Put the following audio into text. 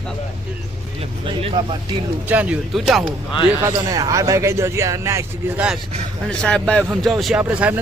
બાપા ટીલું ચાંજ્યું તું ચા હું દેખાતો નહીં. હા ભાઈ, કહી દો નેક્સ્ટ. અને સાહેબ ભાઈ સમજાવશે આપણે સાહેબને.